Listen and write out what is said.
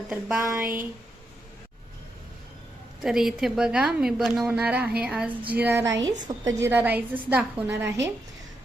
तर बाय. तर इथे बघा, मी बनवणार आहे आज जिरा राईस. फक्त जिरा राईसच दाखवणार आहे.